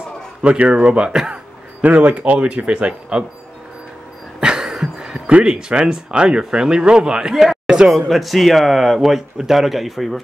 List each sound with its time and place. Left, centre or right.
0.4 s speech: right
1.3 s speech: right
4.4 s speech: centre
7.4 s a sound: centre
7.9 s speech: centre